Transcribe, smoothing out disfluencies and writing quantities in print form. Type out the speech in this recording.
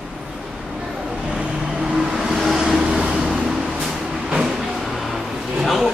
Ang.